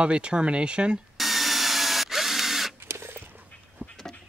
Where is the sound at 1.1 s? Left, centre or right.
Centre.